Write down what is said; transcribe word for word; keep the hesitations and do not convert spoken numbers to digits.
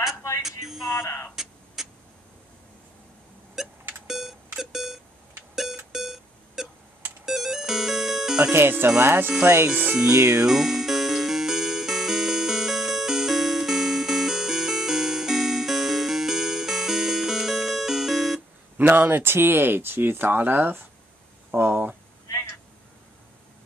Last place you thought of. Okay, it's the last place you... Not a T H you thought of? Oh.